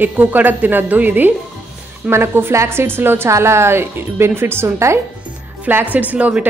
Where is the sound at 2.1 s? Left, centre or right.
Right.